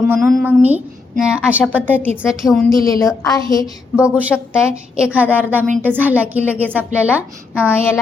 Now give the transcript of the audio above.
म्हणून मग मी अशा पद्धतीचं ठेवून दिलेलं आहे. बघू शकताय, एखादा अर्धा मिनटं झाला की लगेच आपल्याला याला.